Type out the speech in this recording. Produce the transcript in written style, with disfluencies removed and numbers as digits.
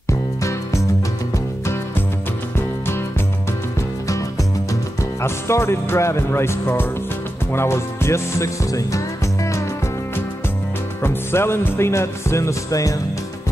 I started driving race cars when I was just 16. From selling peanuts in the stands.